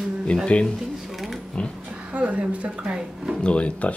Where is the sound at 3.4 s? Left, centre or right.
Left.